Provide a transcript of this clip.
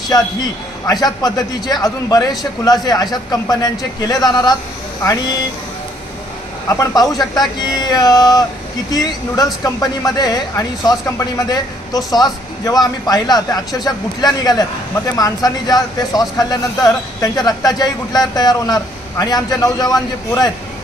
भविष्यातही अशाच पद्धतीचे अजून बरेचसे खुलासे अशाच कंपन्यांचे केले जाणार आहेत. आणि आपण पाहू शकता की किती नूडल्स कंपनीमध्ये आणि सॉस कंपनीमध्ये तो सॉस जेव्हा आम्ही पाहिला, ते अक्षरशः गुठल्या निघाल्यात. मग ते माणसांनी ज्या ते सॉस खाल्ल्यानंतर त्यांच्या रक्ताच्याही गुठल्या तयार होणार. आणि आमचे नौजवान जे पोरं आहेत.